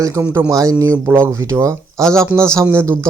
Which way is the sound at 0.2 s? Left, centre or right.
Right.